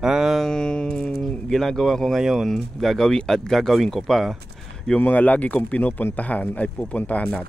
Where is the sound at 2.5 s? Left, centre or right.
Centre.